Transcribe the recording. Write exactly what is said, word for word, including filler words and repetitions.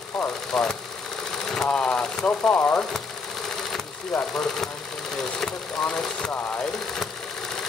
Part, but uh, so far, you see that vertical engine is tipped on its side.